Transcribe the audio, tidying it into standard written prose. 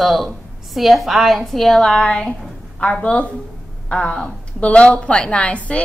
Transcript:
So CFI and TLI are both below 0.96.